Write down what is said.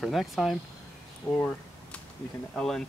For next time, or you can ln.